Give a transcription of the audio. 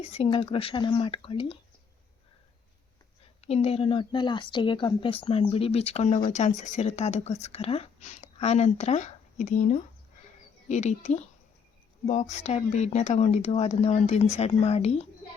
Single ಕ್ರೋಶನ ಮಾಡ್ಕೊಳ್ಳಿ. ಹಿಂದೆ ಇರೋ ನಾಟ್ನ ಲಾಸ್ಟಿಗೆ ಕಂಪ್ರೆಸ್ ಮಾಡಿಬಿಡಿ, ಬಿಚ್ಕೊಂಡೋಗೋ ಚಾನ್ಸಸ್ ಇರುತ್ತೆ, ಅದಕ್ಕೋಸ್ಕರ. ಆನಂತರ ಇದೇನು ಈ ರೀತಿ ಬಾಕ್ಸ್ ಟೈಪ್ ಬೀಡನ್ನ ತಗೊಂಡಿದ್ದು, ಅದನ್ನು ಒಂದು ಇನ್ಸರ್ಟ್ ಮಾಡಿ.